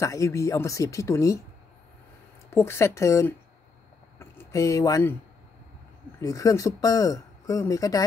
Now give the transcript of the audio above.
สาย AV เอามาเสียบที่ตัวนี้ พวก Saturn Play 1 หรือเครื่องซูเปอร์เครื่อง Mega Drive.